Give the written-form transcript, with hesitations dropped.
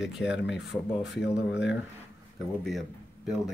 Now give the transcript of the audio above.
Academy football field over there. There will be a building.